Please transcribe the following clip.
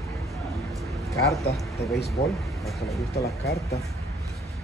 Cartas de béisbol, para que les gustan las cartas.